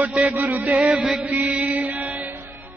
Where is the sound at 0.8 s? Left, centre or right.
Centre.